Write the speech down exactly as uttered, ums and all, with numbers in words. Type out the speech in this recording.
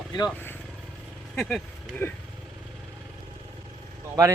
พี่น้อง.